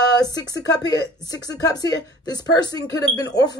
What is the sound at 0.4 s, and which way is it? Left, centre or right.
Speech, centre.